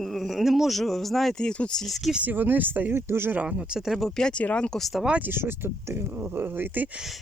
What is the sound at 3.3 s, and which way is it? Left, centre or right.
Speech, centre.